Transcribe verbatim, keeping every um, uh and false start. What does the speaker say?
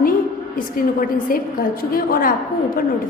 अपनी screen recording save कर चुके हैं और आपको ऊपर नोटिफिकेशन।